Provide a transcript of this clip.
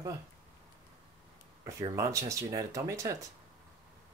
If you're Manchester United dummy tit.